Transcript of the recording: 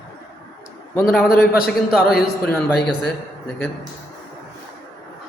বন্ধুরা, আমাদের ওই পাশে কিন্তু আরও হিউজ পরিমাণ বাইক আছে, দেখেন।